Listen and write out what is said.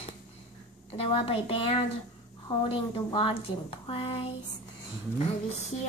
The rubber band holding the logs in place. And here.